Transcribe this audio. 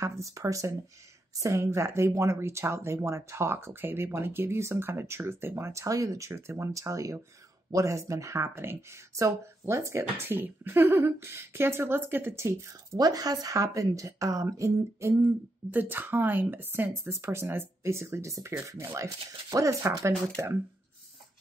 Have this person saying that they want to reach out, they want to talk, okay? They want to give you some kind of truth. They want to tell you the truth. They want to tell you what has been happening. So let's get the tea. Cancer, let's get the tea. What has happened in the time since this person has basically disappeared from your life? What has happened with them?